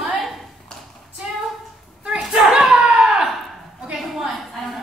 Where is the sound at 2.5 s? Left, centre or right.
Centre.